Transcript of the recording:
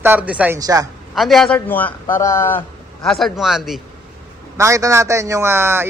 Star design siya. Andy, hazard mo nga. Para hazard mo, Andy. Makita natin yung